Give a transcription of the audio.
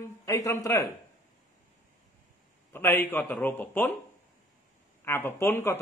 អីត្រឹមត្រូវ ប្តីក៏ទៅរកប្រពន្ធ អាប្រពន្ធក៏